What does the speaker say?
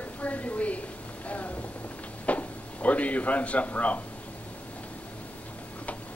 Where do we, Where do you find something wrong?